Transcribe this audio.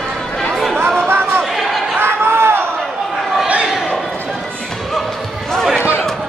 ¡Vamos, vamos! ¡Vamos!